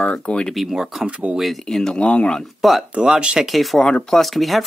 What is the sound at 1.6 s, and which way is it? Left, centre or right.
Speech, centre.